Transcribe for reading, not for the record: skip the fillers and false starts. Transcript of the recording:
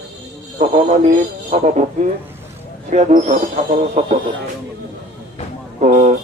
তখন আমি সভাপতি, সিরাজুল সাহেব সাধারণ সম্পাদক। তো।